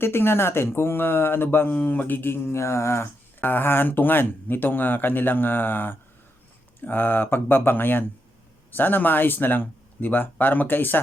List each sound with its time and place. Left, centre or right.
0.0 s speech: left
1.7 s speech: left
3.4 s speech: left